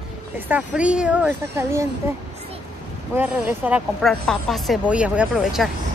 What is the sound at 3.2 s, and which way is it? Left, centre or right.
Speech, centre.